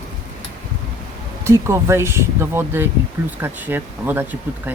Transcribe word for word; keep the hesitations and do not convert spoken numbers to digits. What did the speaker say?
Tylko wejść do wody i pluskać się, woda cieplutka.